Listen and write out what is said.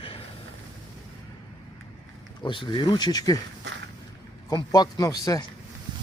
Ось дві ручечки. Компактно все.